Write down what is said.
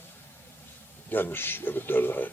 Gelmiş öbür dördü.